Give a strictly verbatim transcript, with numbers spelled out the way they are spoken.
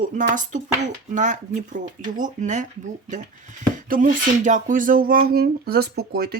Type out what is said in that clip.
Наступу на Дніпро. Його не буде. Тому всім дякую за увагу. Заспокойтесь.